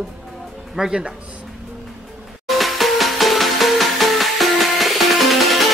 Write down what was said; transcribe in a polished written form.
Merchandise.